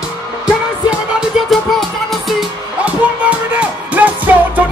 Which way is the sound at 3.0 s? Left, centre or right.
Centre.